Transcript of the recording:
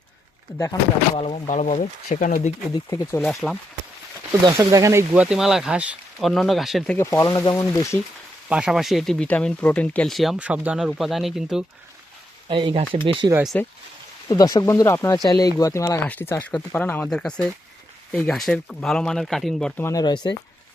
দেখানো যায় না ভালোভাবে, সেখানে এদিক থেকে চলে আসলাম। তো দর্শক দেখেন, এই গুয়াতেমালা ঘাস অন্যান্য ঘাসের থেকে ফলনও যেমন বেশি, পাশাপাশি এটি vitamin, protein, calcium সব ধরনের উপাদানই কিন্তু এই ঘাসে বেশি রয়েছে। তো দর্শক বন্ধুরা, আপনারা চাইলে এই গুয়াতেমালা ঘাসটি চাষ করতে পারেন। আমাদের কাছে এই ঘাসের ভালো মানের কাটিং বর্তমানে রয়েছে।